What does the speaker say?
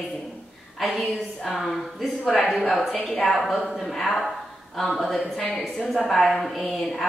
I use, this is what I do. I would take it out, both of them out of the container as soon as I buy them, and I